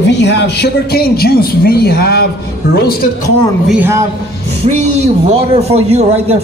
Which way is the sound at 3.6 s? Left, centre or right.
Centre.